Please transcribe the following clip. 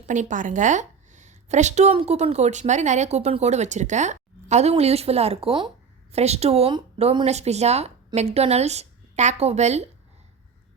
பண்ணி பாருங்கள். Fresh to home coupon codes மாதிரி நிறைய கூப்பன் கோடு வச்சுருக்கேன். அது உங்களுக்கு யூஸ்ஃபுல்லாக இருக்கும். Fresh to home, Domino's pizza, McDonald's, Taco Bell.